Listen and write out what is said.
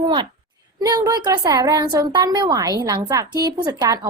วด เนื่องด้วยกระแสแรงจนต้านไม่ไหว หลังจากที่ผู้จัดการออก